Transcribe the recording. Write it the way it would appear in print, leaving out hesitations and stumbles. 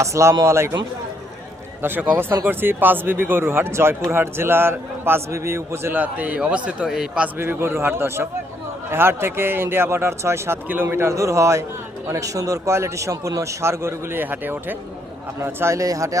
আসসালামু আলাইকুম দর্শক, অবস্থান করছি পাঁচবিবি গরুরহাট, জয়পুরহাট জেলার পাঁচবিবি উপজেলাতে অবস্থিত এই পাঁচবিবি গরুরহাট। দর্শক, এ হাট থেকে India border 6-7 kilometre দূর হয়। অনেক সুন্দর কোয়ালিটি সম্পূর্ণ ষাঁড় গরুগুলি এই হাটে ওঠে। আপনারা চাইলে এই হাটে।